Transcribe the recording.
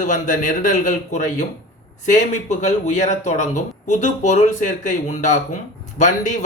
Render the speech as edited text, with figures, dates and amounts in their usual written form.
வந்த நெருடல்கள் குறையும். சேமிப்புகள் உயரத் தொடங்கும். புது பொருள் சேர்க்கை உண்டாகும். வண்டி.